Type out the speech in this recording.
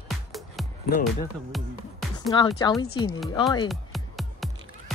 No, that's a movie. ငါ့ကိုကြောင်ကြီးကြည့်နေပြီ။အော်အေး။